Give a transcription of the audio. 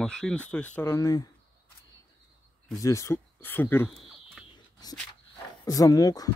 Машин с той стороны. Здесь супер замок.